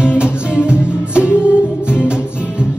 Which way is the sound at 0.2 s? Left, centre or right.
Centre.